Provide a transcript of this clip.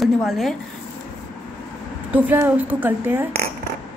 करने वाले हैं, तो फिलहाल उसको करते हैं।